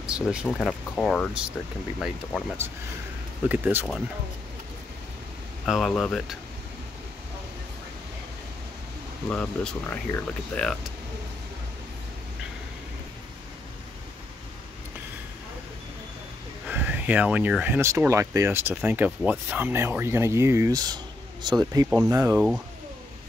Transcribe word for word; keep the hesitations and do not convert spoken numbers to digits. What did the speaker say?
So there's some kind of cards that can be made into ornaments. Look at this one. Oh, I love it. Love this one right here. Look at that. Yeah, when you're in a store like this, to think of what thumbnail are you gonna use so that people know.